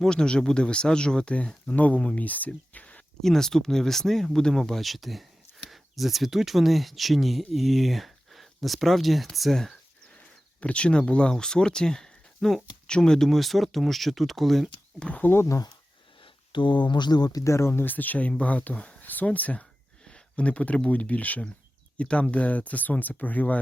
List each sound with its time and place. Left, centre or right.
0.0 s speech: centre
2.2 s a sound: left
3.2 s speech: centre
10.6 s speech: left; by 14.7 s centre
14.9 s speech: left
15.2 s speech: left
17.4 s speech: left
17.8 s speech: left
20.1 s speech: centre